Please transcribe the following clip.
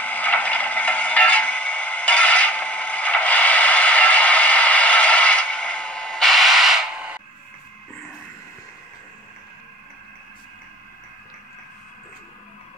(no speech)